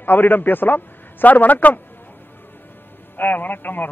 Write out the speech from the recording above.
அவரிடம் பேசலாம். சார் வணக்கம். வணக்கம்.